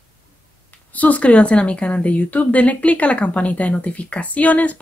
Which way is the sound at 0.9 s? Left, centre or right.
Left.